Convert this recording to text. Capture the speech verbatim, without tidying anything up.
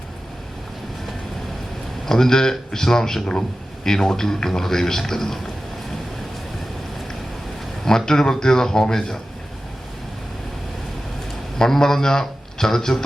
അതിന്റെ വിശദാംശങ്ങളും ഈ നോട്ടിൽ നിങ്ങളുടെ കൈവശം തരുന്നുണ്ട്. മറ്റൊരു പ്രത്യേകത ഹോമേജാണ്. മൺമറഞ്ഞ ചലച്ചിത്ര.